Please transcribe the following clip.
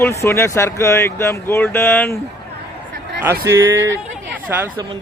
सोन्यासारखं एकदम गोल्डन असे छानसं मंदिर.